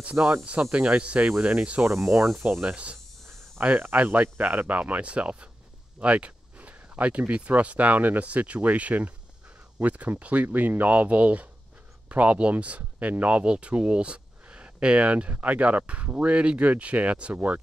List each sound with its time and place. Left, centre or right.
0.0 s speech: right
3.6 s speech: right